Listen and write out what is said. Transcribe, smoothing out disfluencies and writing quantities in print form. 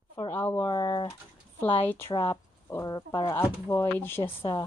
For our fly trap or para avoid siya sa.